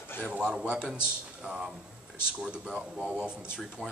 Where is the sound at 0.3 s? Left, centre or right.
Right.